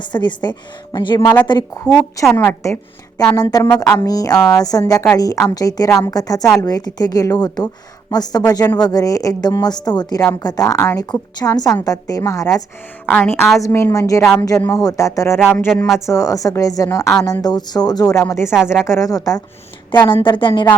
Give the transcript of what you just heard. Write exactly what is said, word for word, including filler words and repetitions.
मस्त दिसते, म्हणजे मला तरी खूप छान वाटते. त्यानंतर मग आम्ही संध्याकाळी आमच्या इथे रामकथा चालू आहे तिथे गेलो होतो. मस्त भजन वगैरे एकदम मस्त होती रामकथा आणि खूप छान सांगतात ते महाराज. आणि आज मेन म्हणजे रामजन्म होता, तर रामजन्माचं सगळेजण आनंद उत्सव जोरामध्ये साजरा करत होता. त्यानंतर त्यांनी राम.